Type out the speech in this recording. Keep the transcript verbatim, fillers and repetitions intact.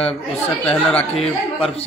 उससे पहले राखी पर्व।